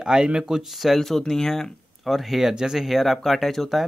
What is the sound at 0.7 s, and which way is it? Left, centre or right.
Speech, centre.